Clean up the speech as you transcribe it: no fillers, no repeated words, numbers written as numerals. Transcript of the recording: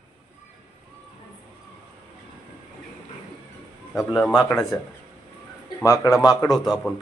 आपलं माकडाच्या माकड माकड होतो आपण.